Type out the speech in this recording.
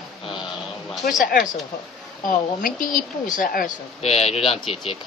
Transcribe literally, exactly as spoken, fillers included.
啊，不是二手货。哦，我们第一步是二手。对，就让姐姐。